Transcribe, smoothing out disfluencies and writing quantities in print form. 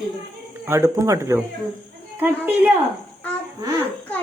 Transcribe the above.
അടുപ്പും കട്ടിലോ? കട്ടിലോ? ആ.